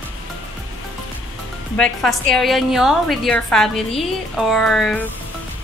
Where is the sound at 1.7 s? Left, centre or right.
Centre.